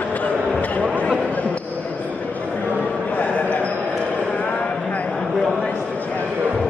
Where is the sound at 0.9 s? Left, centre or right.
Left.